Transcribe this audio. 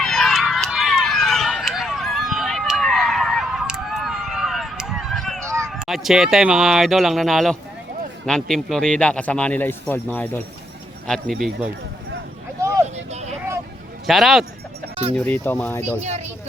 Machete mga idol ang nanalo ng Team Florida kasama nila Ispold mga idol at ni Big Boy. Shout out! Senyorito mga idol.